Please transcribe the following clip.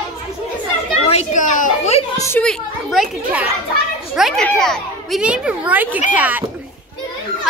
Rika, what should we? Rika Cat. Rika Cat. We named him Rika Cat.